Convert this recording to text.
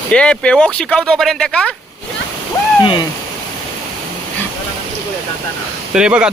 ए पेवोक शिकव तोपर्यंत का. तर हे बघा.